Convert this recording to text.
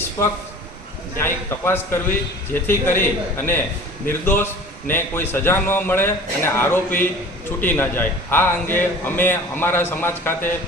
નિષ્પક્ષ ન્યાયિક તપાસ કરવી, જેથી કરી અને નિર્દોષને કોઈ સજા ન મળે અને આરોપી છૂટી ન જાય. આ અંગે અમે અમારા સમાજ ખાતે.